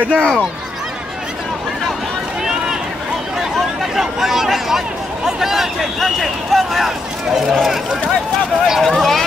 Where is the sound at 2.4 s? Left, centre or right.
Centre.